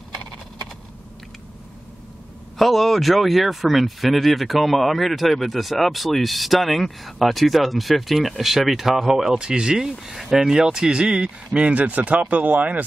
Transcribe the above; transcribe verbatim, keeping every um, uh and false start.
Hello, Joe here from Infiniti of Tacoma. I'm here to tell you about this absolutely stunning uh, two thousand fifteen Chevy Tahoe L T Z. And the L T Z means it's the top of the line. It's